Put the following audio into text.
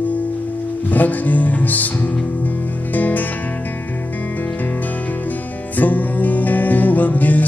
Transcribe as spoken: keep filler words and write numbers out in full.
Braknie słów. Woła mnie.